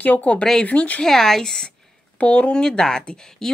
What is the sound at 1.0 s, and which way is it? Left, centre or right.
Speech, centre.